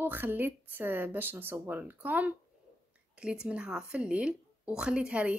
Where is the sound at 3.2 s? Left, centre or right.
Centre.